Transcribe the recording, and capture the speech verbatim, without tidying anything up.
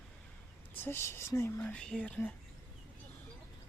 Це щось неймовірне.